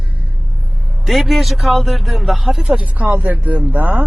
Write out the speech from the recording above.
Debriyajı kaldırdığımda, hafif hafif kaldırdığımda.